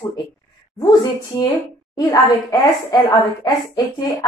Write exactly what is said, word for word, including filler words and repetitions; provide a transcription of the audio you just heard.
وال é. Vous étiez, il avec S, elle avec S, était.